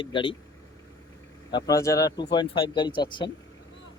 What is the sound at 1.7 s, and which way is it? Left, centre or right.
Speech, centre.